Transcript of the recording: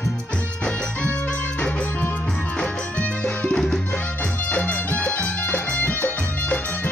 (no speech)